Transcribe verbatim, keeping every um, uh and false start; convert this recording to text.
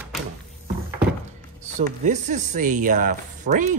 Come on. So this is a uh, frame.